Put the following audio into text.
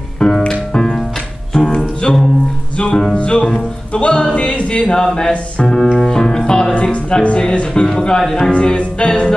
Zoom, zoom, zoom, zoom. The world is in a mess. With politics and taxes and people grinding axes, there's no